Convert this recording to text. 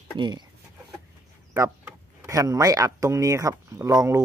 นี่ กับแผ่นไม้อัดตรงนี้ครับ ลองรู